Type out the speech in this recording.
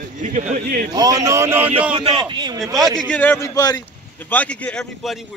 You can put, yeah. Oh, no. If I could get everybody where.